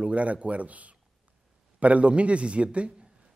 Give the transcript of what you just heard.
Lograr acuerdos. Para el 2017,